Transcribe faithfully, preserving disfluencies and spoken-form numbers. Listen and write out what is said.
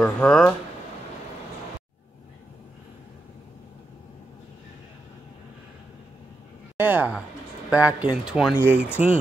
Her? Yeah, back in twenty eighteen.